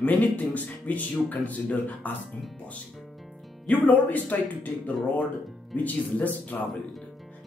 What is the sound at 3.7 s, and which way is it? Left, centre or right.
Speech, left.